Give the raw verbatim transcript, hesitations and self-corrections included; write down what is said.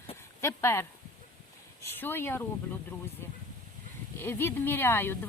Тепер, що я роблю, друзі? Відміряю.